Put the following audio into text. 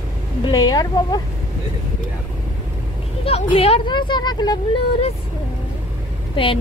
Bleor apa? Bleor. Kok ngleor terus ora gelem lurus. Ben.